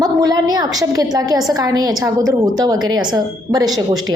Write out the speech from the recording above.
मग मुलांनी आक्षेप घेतला की असं काय नाही, याच्या अगोदर होतं वगैरे, असं बरेचशा गोष्टी.